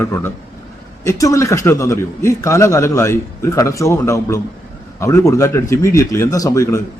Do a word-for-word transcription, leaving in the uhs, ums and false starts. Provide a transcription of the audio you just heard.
ണ്ട്. ഏറ്റവും വലിയ കഷ്ടം എന്താണെന്നറിയോ? ഈ കാലാകാലങ്ങളായി ഒരു കടൽക്ഷോഭം ഉണ്ടാകുമ്പോഴും അവിടെ ഒരു കൊടുങ്കാറ്റടിച്ച് ഇമ്മീഡിയറ്റ്ലി എന്താ സംഭവിക്കുന്നത്?